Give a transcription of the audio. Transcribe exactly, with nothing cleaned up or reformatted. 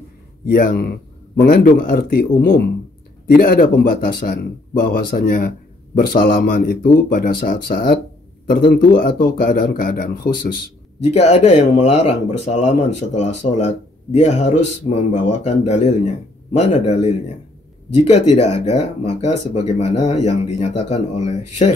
yang mengandung arti umum. Tidak ada pembatasan bahwasanya bersalaman itu pada saat-saat tertentu atau keadaan-keadaan khusus. Jika ada yang melarang bersalaman setelah sholat, dia harus membawakan dalilnya. Mana dalilnya? Jika tidak ada, maka sebagaimana yang dinyatakan oleh Syekh.